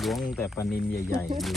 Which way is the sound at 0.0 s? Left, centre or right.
Centre.